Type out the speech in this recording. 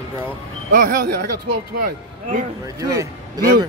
Bro. Oh, hell yeah, I got 12 twice. Right here. Blue.